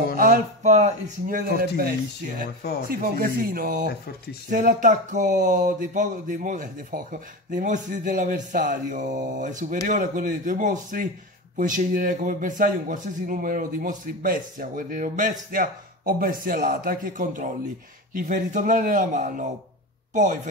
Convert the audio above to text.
Alfa, il signore delle bestie. È forte, si fa un casino. È fortissimo. Se l'attacco dei mostri dell'avversario è superiore a quello dei tuoi mostri, puoi scegliere come bersaglio un qualsiasi numero di mostri bestia, guerriero bestia o bestia alata che controlli. Li fai ritornare nella mano. Poi fai